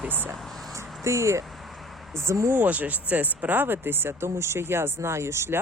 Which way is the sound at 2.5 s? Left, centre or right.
Right.